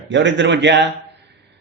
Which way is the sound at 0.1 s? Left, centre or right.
Right.